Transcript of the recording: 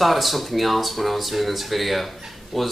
Thought of something else when I was doing this video was